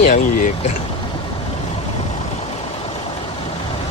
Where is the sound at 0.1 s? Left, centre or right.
Left.